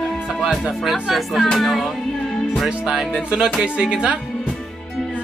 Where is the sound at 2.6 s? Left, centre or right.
Centre.